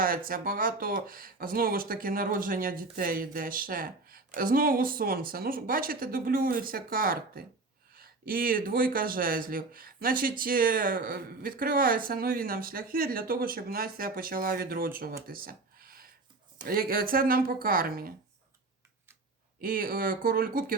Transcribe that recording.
Багато, знову ж таки, народження дітей йде ще. Знову сонце. Ну, ж, бачите, дублюються карти. І двойка жезлів. Значить, відкриваються нові нам шляхи для того, щоб нація почала відроджуватися. Це нам по кармі. І король кубків.